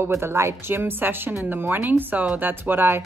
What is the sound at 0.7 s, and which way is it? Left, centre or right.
A woman's voice, right.